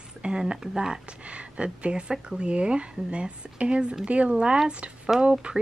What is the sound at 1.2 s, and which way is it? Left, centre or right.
Speech, right.